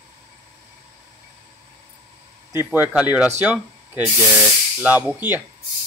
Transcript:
Tipo de calibración que lleve la bujía.